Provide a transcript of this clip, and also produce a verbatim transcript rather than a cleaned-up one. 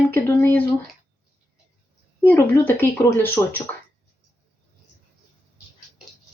Донизу і роблю такий кругляшочок.